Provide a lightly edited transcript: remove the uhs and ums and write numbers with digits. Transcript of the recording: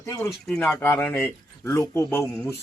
અતિવૃષ્ટિના કારણે લોકો બહુ.